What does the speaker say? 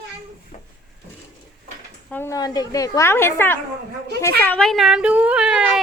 ห้องนอนเด็กๆ ว้าว เห็นสระว่ายน้ำด้วย